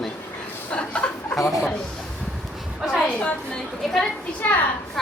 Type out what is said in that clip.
খাবার। এখানে তিশা।